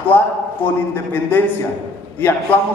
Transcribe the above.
Actuar con independencia y actuamos.